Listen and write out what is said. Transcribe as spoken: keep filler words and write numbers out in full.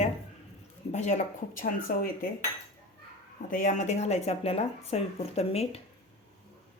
भज्याला खूप छान चव येते. आता यामध्ये घालायचं आपल्याला चवीपुरतं मीठ.